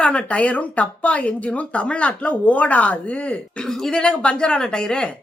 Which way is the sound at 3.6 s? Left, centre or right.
Centre.